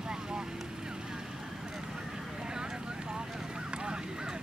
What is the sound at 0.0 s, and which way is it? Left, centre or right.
Vehicle, centre.